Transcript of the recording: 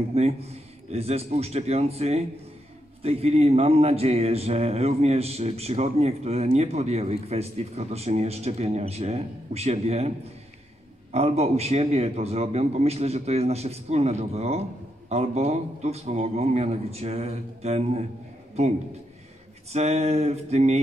Zespół szczepiący. W tej chwili mam nadzieję, że również przychodnie, które nie podjęły kwestii w Krotoszynie szczepienia się u siebie, albo u siebie to zrobią, bo myślę, że to jest nasze wspólne dobro, albo tu wspomogą, mianowicie ten punkt. Chcę w tym miejscu